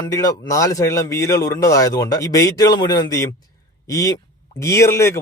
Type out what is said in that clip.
വണ്ടിയുടെ നാല് സൈഡിലും വീലുകൾ ഉരുണ്ടതായതുകൊണ്ട് ഈ ബെയ്റ്റുകൾ മുഴുവൻ എന്ത് ചെയ്യും, ഈ ഗിയറിലേക്ക്.